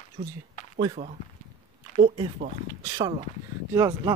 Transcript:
Je vous dis, haut et fort. Haut et fort. Inch'Allah. Déjà, là,